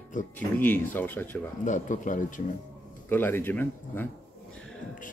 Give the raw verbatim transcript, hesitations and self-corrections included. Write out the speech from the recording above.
Tot chimie sau așa ceva. Da, tot la regiment. Tot la regiment, da?